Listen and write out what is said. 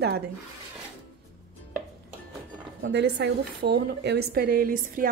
Quando ele saiu do forno, eu esperei ele esfriar.